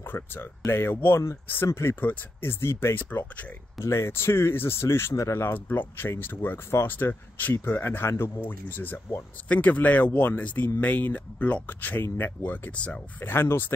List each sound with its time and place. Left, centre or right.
0.0 s speech: left
2.0 s speech: left
2.6 s speech: left; by 13.0 s centre
13.2 s speech: left